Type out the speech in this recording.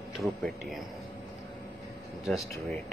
through Paytm. Just wait.